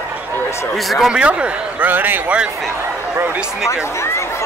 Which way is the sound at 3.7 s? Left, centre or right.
Left.